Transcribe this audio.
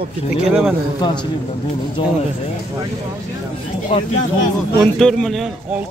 Akalar, mana. Xursandchilik bilan buni joni. 14 million.